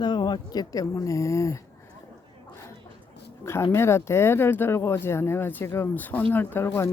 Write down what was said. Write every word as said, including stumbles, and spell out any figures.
왔기 때문에 카메라 대를 들고 오지 않아가 지금 손을 들고.